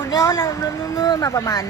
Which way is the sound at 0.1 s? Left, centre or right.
Centre.